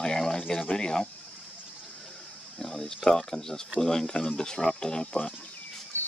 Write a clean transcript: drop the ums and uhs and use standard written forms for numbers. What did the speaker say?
Here, I wanted to get a video. You know, these pelicans just flew in, kind of disrupted it, but.